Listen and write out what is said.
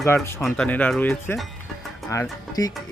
দুর্গার সন্তানেরা রয়েছে। আর ঠিক।